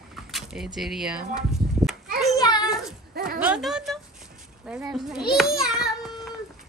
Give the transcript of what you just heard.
এই যে রিয়াম। No, no, no. Riam.